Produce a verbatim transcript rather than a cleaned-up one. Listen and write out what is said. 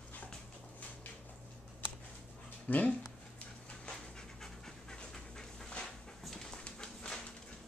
Miren.